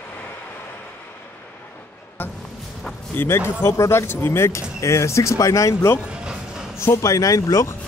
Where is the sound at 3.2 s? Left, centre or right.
Left.